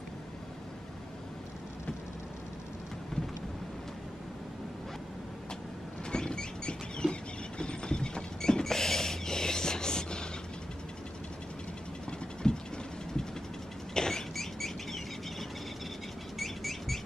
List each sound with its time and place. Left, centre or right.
6.0 s vehicle: centre
12.1 s vehicle: centre
13.9 s rodents: centre
16.3 s bird: centre